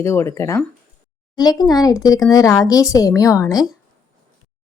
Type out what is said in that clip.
കൊടുക്കണം. ഇതിലേക്ക് ഞാൻ എടുത്തിരിക്കുന്നത് റാഗി സേമിയോ ആണ്.